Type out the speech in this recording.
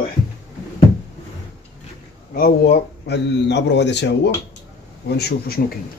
ها هو نعبرو هذا حتى هو ونشوفو شنو كاين.